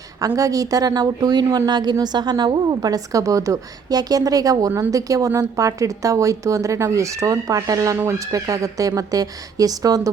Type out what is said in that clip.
ಹಂಗಾಗಿ ಈ ಥರ ನಾವು 2 ಇನ್ 1 ಆಗಿನೂ ಸಹ ನಾವು ಬಳಸ್ಕೋಬೋದು. ಯಾಕೆಂದರೆ ಈಗ ಒಂದೊಂದಕ್ಕೆ ಒಂದೊಂದು ಪಾಟ್ ಇಡ್ತಾ ಹೋಯ್ತು ಅಂದರೆ ನಾವು ಎಷ್ಟೊಂದು ಪಾಟೆಲ್ಲನೂ ಹೊಂಚ್ಬೇಕಾಗತ್ತೆ, ಮತ್ತು ಎಷ್ಟೊಂದು.